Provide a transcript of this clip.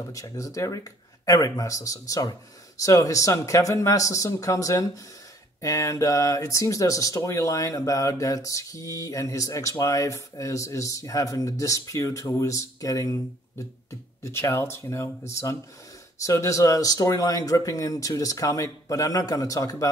Double check, is it Eric? Eric Masterson, sorry. So his son Kevin Masterson comes in, and it seems there's a storyline about that he and his ex-wife is having a dispute who is getting the child, you know, his son. So there's a storyline dripping into this comic, but I'm not going to talk about.